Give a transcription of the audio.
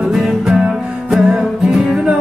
Live loud, loud, giving.